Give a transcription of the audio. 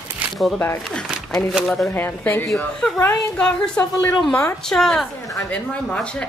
Pull the bag. I need a leather hand. Thank you. But Ryan got herself a little matcha. Listen, I'm in my matcha